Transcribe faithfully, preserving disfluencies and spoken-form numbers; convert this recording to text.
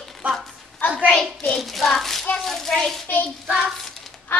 Box. A great big box. Yes, a great big box.